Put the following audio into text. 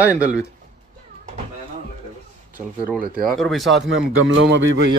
दलवित चल फिर रो लेते यार। और भाई साथ में हम गमलों में भी भाई।